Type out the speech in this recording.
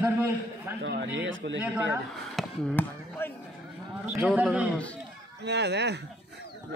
ठीक है, स्कूलै छुट्टी अज्ज। जोर लगना बस।